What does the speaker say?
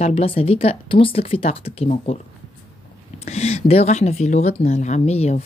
البلاصة هذيك تمصلك في طاقتك كيما نقولوا. d'ailleurs إحنا في لغتنا العامية.